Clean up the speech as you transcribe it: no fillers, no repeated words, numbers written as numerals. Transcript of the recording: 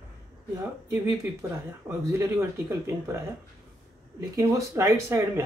या EVP पर आया, auxiliary vertical plane पर आया, लेकिन वो राइट साइड में।